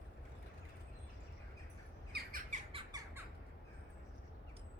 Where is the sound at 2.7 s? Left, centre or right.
Right.